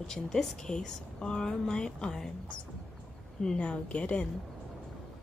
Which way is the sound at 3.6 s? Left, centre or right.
Left.